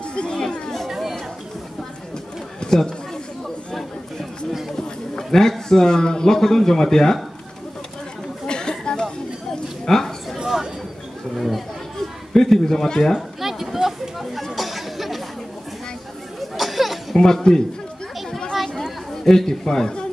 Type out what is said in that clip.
Acha. Next, Lokhodon Jamatia. Ha? Prithibi Jamatia. Kumati. 85.